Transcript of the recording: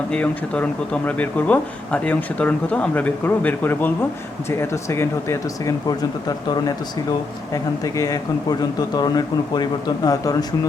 এই অংশে ত্বরণ কত আমরা বের করব, আর এই অংশে ত্বরণ কত আমরা বের করব। বের করে বলবো যে এত সেকেন্ড হতে এত সেকেন্ড পর্যন্ত তার ত্বরণ এত ছিল, এখান থেকে এখন পর্যন্ত ত্বরণের কোনো পরিবর্তন, ত্বরণ শূন্য।